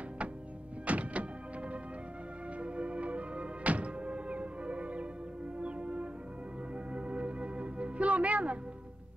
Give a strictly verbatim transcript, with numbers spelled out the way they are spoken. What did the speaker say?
Filomena!